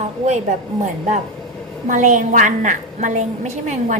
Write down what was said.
กเว้ยแบบเหมือนแบบ แมลงวันอะแมลงไม่ใช่แมงวัน